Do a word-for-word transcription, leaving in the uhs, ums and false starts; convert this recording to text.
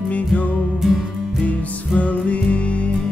Me go peacefully.